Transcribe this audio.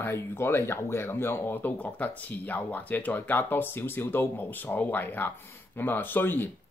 係如果你有嘅咁樣，我都覺得持有或者再加多少少都冇所謂嚇。咁啊，雖然。